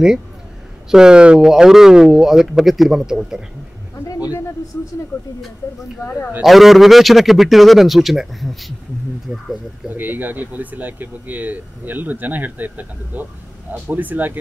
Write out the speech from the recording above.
So ಅವರು ಅದಕ್ಕೆ ಬಗ್ಗೆ ತೀರ್ಮಾನ ತಗೊಳ್ತಾರೆ. ಅವ್ರವ್ರ ವಿವೇಚನಕ್ಕೆ ಬಿಟ್ಟಿರೋದೇ ನನ್ನ ಸೂಚನೆ. ಈಗಾಗಲೇ ಪೊಲೀಸ್ ಇಲಾಖೆ ಬಗ್ಗೆ ಎಲ್ಲರೂ ಜನ ಹೇಳ್ತಾ ಇರ್ತಕ್ಕಂಥದ್ದು, ಪೊಲೀಸ್ ಇಲಾಖೆ.